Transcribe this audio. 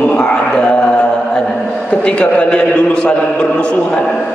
A'daan, ketika kalian dulu saling bermusuhan.